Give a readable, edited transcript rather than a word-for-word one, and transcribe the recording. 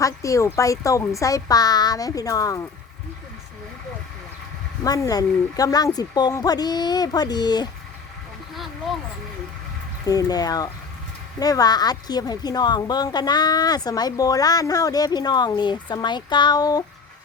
ผักติ้วไปต้มใส่ปลาแม่พี่น้อง มันขึ้นสูงโพด มันนั่นกำลังสิปงพอดีพอดี ของห้างโล่งละนี่ นี่แล้วเลยว่าอัดคลิปให้พี่น้องเบิ่งกันนะ สมัยโบราณเฮาเด้พี่น้องนี่ สมัยเก่า